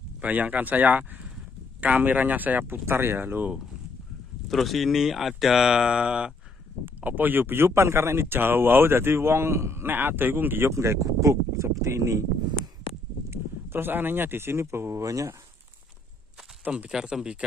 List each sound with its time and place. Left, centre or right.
0.2 s a man's voice: right
2.8 s speech: right
4.5 s speech: centre
7.0 s speech: right
9.8 s speech: right
10.7 s speech: right
13.3 s speech: right
16.7 s speech: centre